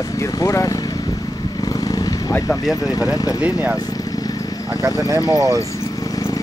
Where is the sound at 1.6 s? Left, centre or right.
Left.